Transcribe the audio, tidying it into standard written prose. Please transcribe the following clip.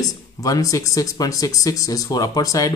166.66 is for upper side.